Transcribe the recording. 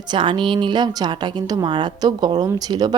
চা নিয়ে নিলাম, চাটা কিন্তু মারাত্মক গরম ছিল।